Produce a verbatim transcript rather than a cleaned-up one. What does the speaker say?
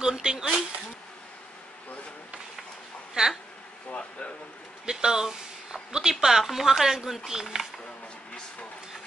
Gunting, ay. Ha? Bito. Buti pa, kumuha ka ng gunting. Useful.